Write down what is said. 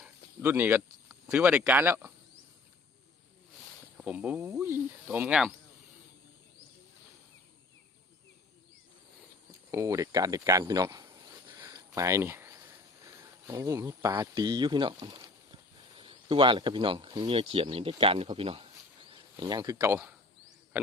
รุ่นนี้ก็ถือว่าได้การแล้ว ครับผมอุ้ยตัวงาม โอ้เด็กการเด็กการพี่น้อง ไม้นี่ โอ้มีปลาตีอยู่พี่น้อง คือว่าแหละครับพี่น้องเงี้ยเขียนนี่ได้การอยู่ครับพี่น้อง ยังคือเก่า